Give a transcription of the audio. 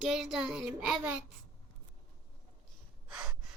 Geri dönelim. Evet.